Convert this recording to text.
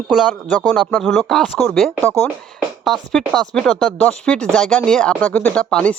Cooler যখন আপনার হলো কাজ করবে তখন 5 ফিট 5 ফিট অর্থাৎ 10 ফিট জায়গা নিয়ে আপনার কিন্তু এটা পানি।